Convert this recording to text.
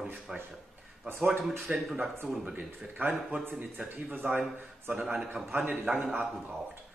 Ich spreche. Was heute mit Ständen und Aktionen beginnt, wird keine kurze Initiative sein, sondern eine Kampagne, die langen Atem braucht.